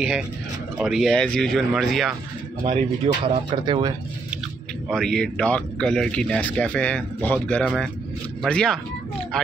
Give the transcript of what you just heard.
है। और ये एज़ यूजुअल मर्जिया हमारी वीडियो ख़राब करते हुए। और ये डार्क कलर की नेस्कैफ़े है, बहुत गर्म है। मर्जिया।